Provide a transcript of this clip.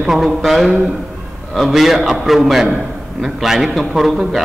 ផុសរូបទៅវា approve មែនណាកន្លែងនេះខ្ញុំផុសរូបទៅក៏។